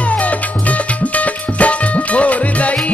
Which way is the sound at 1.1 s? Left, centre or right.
Left.